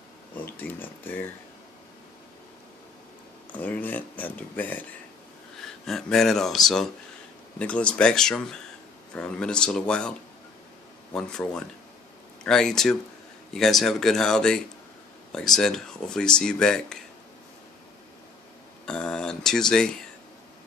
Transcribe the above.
A little dinged up there. Other than that, not too bad. Not bad at all. So, Nicklas Backstrom from Minnesota Wild, 1 for 1. Alright, YouTube, you guys have a good holiday. Like I said, hopefully see you back on Tuesday.